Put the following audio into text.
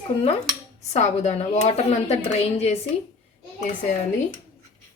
కున్న సాబుదానా వాటర్ని అంతా డ్రైన్ చేసి వేసేయాలి.